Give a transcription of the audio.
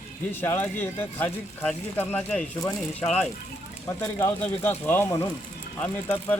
ही शाळा जी आहे तर खाजगीकरणाच्या हिशोबाने ही शाळा आहे, पण तरी गावचा विकास व्हावा म्हणून आम्ही तत्पर.